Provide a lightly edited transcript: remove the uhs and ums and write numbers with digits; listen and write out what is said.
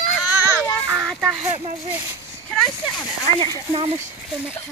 Ah, that hurt my wrist. Can I sit on it? And it's normal stomach.